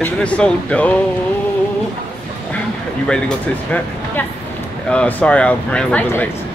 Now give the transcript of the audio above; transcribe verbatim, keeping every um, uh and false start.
Isn't it so dope? You ready to go to this event? Yes. Uh, sorry, I ran a little bit late.